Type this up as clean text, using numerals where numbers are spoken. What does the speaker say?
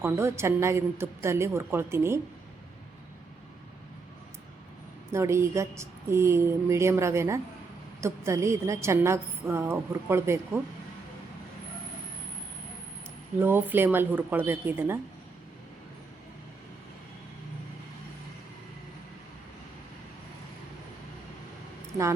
ಹಾಕ್ಕೊಂಡು ಚೆನ್ನಾಗಿ ಇದನ್ನು ತುಪ್ಪದಲ್ಲಿ ಹುರ್ಕೊಳ್ತೀನಿ. ನೋಡಿ, ಈಗ ಈ ಮೀಡಿಯಮ್ ರವೆನ ತುಪ್ಪದಲ್ಲಿ ಇದನ್ನು ಚೆನ್ನಾಗಿ ಹುರ್ಕೊಳ್ಬೇಕು. ಲೋ ಫ್ಲೇಮಲ್ಲಿ ಹುರ್ಕೊಳ್ಬೇಕು ಇದನ್ನು. ನಾನು.